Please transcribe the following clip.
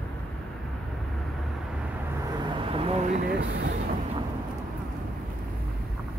Automóviles.